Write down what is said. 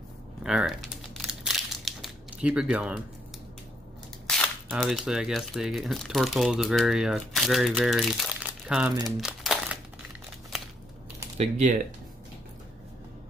Alright. Keep it going. Obviously, I guess the Torkoal is a very, very, very common to get.